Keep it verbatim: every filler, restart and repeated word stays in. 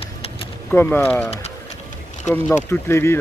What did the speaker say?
Comme, euh, comme dans toutes les villes.